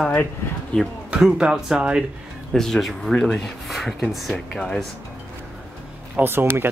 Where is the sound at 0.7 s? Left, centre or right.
Centre.